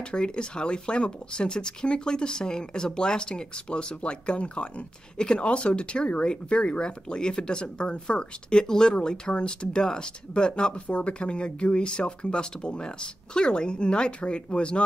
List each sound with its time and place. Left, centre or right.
0.0 s speech: left
5.1 s speech: left